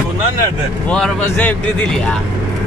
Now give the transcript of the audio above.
Bunlar nerede? Bu araba zevkli değil ya.